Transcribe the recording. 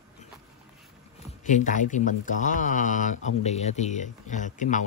Hiện tại thì mình có ông địa thì cái màu.